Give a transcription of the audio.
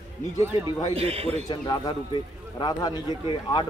নিজেকে ডিভাইডেড করেছেন রাধা রূপে। রাধা নিজেকে 8।